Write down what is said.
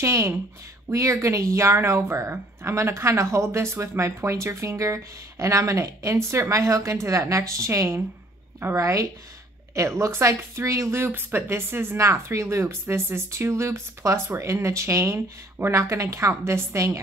Chain. We are going to yarn over. I'm going to kind of hold this with my pointer finger, and I'm going to insert my hook into that next chain. All right. It looks like 3 loops, but this is not 3 loops. This is 2 loops plus we're in the chain. We're not going to count this thing.